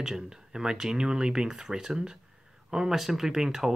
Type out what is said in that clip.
Am I genuinely being threatened? Or am I simply being told